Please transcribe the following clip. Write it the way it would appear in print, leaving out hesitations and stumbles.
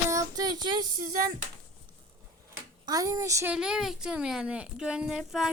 Yaptığı için sizden anime şeyleri bekliyorum yani. Gönlü falan.